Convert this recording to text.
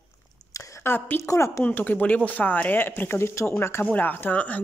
Ah, piccolo appunto che volevo fare, perché ho detto una cavolata.